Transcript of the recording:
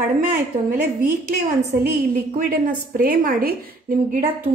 ಕಡಿಮೆ ಆಯಿತು ಅಂದಮೇಲೆ ವೀಕ್ಲಿ ಒಂದ್ಸಲಿ ಈ ಲಿಕ್ವಿಡನ್ನು ಸ್ಪ್ರೇ ಮಾಡಿ ನಿಮ್ಮ ಗಿಡ.